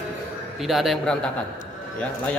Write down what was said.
Tidak ada yang berantakan, ya.